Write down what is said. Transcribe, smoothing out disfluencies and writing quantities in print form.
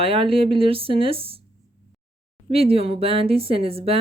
ayarlayabilirsiniz. Videomu beğendiyseniz